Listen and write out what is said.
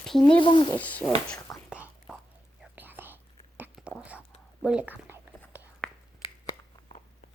비닐봉지에 씌워줄 건데 여기 안에 딱 넣어서 몰래 카메라 해볼게요.